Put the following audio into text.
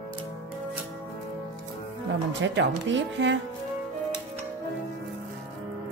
Rồi mình sẽ trộn tiếp ha.